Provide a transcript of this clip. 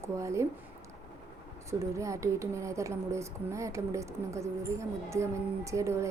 చూడుర్రి, అటు ఇటు నేనైతే అట్లా ముడేసుకున్నా. అట్లా ముడేసుకున్నాక చూడుర్రి, ఇక ముద్దుగా మంచిగా డోలు.